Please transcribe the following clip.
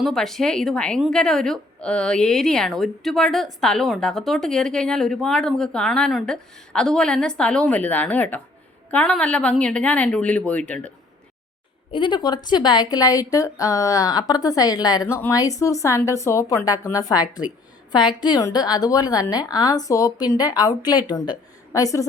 പക്ഷേ ഇത് ഭയങ്കര ഒരു ഏരിയയാണ്. ഒരുപാട് സ്ഥലമുണ്ട്. അകത്തോട്ട് കയറി കഴിഞ്ഞാൽ ഒരുപാട് നമുക്ക് കാണാനുണ്ട്. അതുപോലെ തന്നെ സ്ഥലവും വലുതാണ് കേട്ടോ. കാണാൻ നല്ല ഭംഗിയുണ്ട്. ഞാൻ എന്റെ ഉള്ളിൽ പോയിട്ടുണ്ട്. ഇതിന്റെ കുറച്ച് ബാക്കിലായിട്ട് അപ്പുറത്തെ സൈഡിലായിരുന്നു മൈസൂർ സാൻഡൽ സോപ്പ് ഉണ്ടാക്കുന്ന ഫാക്ടറി ഉണ്ട്. അതുപോലെ തന്നെ ആ സോപ്പിന്റെ ഔട്ട്ലെറ്റ് ഉണ്ട്. മൈസൂർ.